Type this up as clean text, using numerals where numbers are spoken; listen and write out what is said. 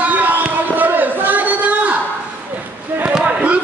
さあ出た。